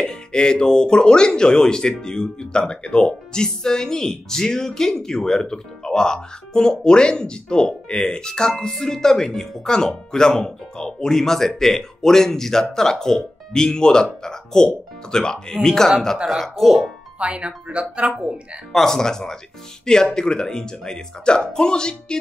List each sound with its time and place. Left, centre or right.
0.0 s speech: centre
16.4 s speech: centre
17.2 s speech: right
18.7 s speech: centre